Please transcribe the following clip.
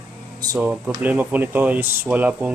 So, ang problema po nito is wala pong